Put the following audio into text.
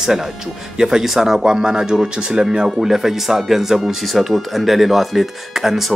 መሰላችሁ? የፈይሳን አቋም ማናጀሮችን ስለሚያውቁ ለፈይሳ ገንዘቡን ሲሰጡት እንደሌላው አትሌት ቀንሰው።